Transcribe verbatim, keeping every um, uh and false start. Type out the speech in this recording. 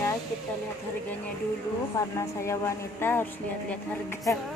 Ya, kita lihat harganya dulu karena saya wanita harus lihat-lihat harga.